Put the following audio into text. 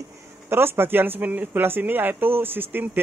Terus bagian sebelah sini yaitu sistem